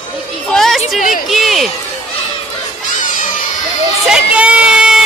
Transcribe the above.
First Ricky. Second.